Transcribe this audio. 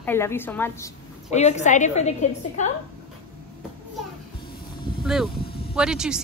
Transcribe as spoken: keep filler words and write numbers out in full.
I love you so much. Are you excited for the kids to come? Yeah. Lou, what did you see?